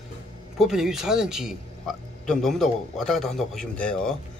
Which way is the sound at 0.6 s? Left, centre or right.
Centre.